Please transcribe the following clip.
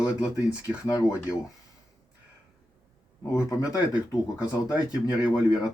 Латинських народів. Ну, ви пам'ятаєте, як Туко казав: "Дайте мені револьвер".